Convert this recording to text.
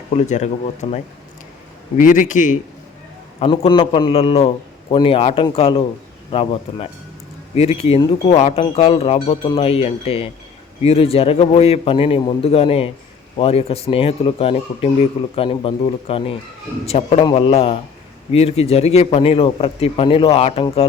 మార్పులు జరగబోతున్నాయి. వీరికి అనుకున్న పనులలో కొన్ని ఆటంకాలు రాబోతున్నాయి. వీరికి ఎందుకు ఆటంకాలు రాబోతున్నాయి అంటే, వీరు జరగబోయే పనిని ముందుగానే వారి యొక్క స్నేహితులు కానీ, కుటుంబీకులు కానీ, బంధువులు కానీ చెప్పడం వల్ల వీరికి జరిగే పనిలో ప్రతి పనిలో ఆటంకాలు.